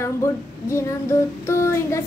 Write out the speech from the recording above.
Jinan dutu hingga.